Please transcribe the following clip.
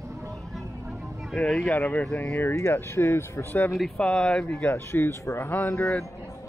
Yeah, you got everything here. You got shoes for 75, you got shoes for 100.